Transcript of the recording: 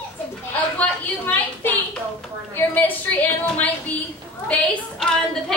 Of what you might think your mystery animal might be based on the